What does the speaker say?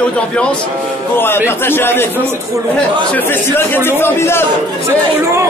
D'ambiance pour partager avec vous ce festival qui était formidable. C'est trop long.